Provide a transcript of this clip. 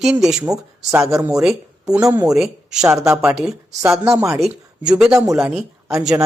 Nitin Deshmukh, Sagar More, Poonam More, Sharda Patil, Sadhana Mahadik, Zubeda Mulani, Anjana.